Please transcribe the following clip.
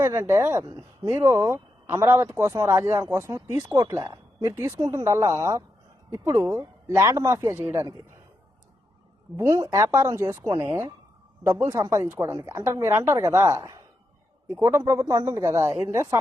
ఏంటంటే మీరు అమరావతి కోసం రాజధాని కోసం తీసుకోవట్లే, మీరు తీసుకుంటుందల్లా ఇప్పుడు ల్యాండ్ మాఫియా చేయడానికి, భూమి వ్యాపారం చేసుకొని డబ్బులు సంపాదించుకోవడానికి. అంటే మీరు అంటారు కదా, ఈ కూటమి ప్రభుత్వం అంటుంది కదా, ఏంటంటే.